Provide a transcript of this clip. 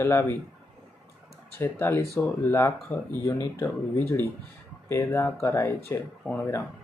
ચલાવી 4600 લાખ યુનિટ વીજળી પેદા કરાય છે.